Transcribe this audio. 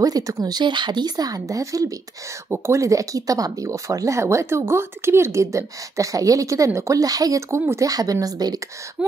التكنولوجيا الحديثة عندها في البيت، وكل ده أكيد طبعا بيوفر لها وقت وجهد كبير جدا. تخيلي كده إن كل حاجة تكون متاحة بالنسبة لك.